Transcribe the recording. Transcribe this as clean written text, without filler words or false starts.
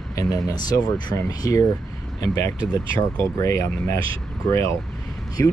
And then the silver trim here, and back to the charcoal gray on the mesh grille. Huge.